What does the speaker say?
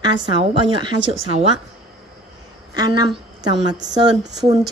A6 bao nhiêu ạ? 2,6 triệu ạ. A5 dòng mặt sơn full.